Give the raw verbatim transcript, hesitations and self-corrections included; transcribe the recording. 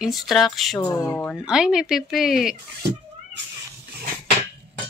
Instruction. Ay, may pipi.